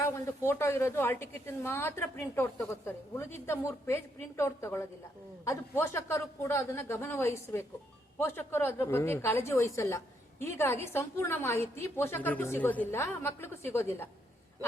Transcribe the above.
ಒಂದು ಫೋಟೋ ಇರೋದು hall ticket ಮಾತ್ರ ಪ್ರಿಂಟ್ ಔಟ್ ತಗೋತಾರೆ. ಉಳಿದಿದ್ದ 3 page print out ತಗೊಳ್ಳೋದಿಲ್ಲ. ಅದು ಪೋಷಕರು ಕೂಡ ಅದನ್ನ ಗಮನ ವಹಿಸಬೇಕು. ಪೋಷಕರು ಅದ್ರ ಬಗ್ಗೆ ಕಾಳಜಿ ವಹಿಸಲ್ಲ. ಹೀಗಾಗಿ ಸಂಪೂರ್ಣ ಮಾಹಿತಿ ಪೋಷಕರಿಗೂ ಸಿಗೋದಿಲ್ಲ, ಮಕ್ಕಳಿಗೂ ಸಿಗೋದಿಲ್ಲ.